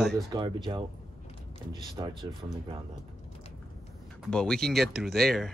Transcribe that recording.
All this garbage out and just starts it from the ground up. But we can get through there.